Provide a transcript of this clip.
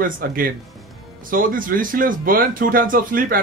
Again. So this Registeel has burned 2 turns of sleep and